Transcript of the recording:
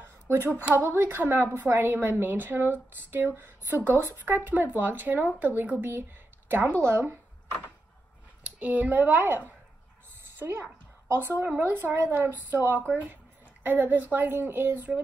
which will probably come out before any of my main channels do. So go subscribe to my vlog channel. The link will be down below in my bio. So yeah. Also, I'm really sorry that I'm so awkward and that this lighting is really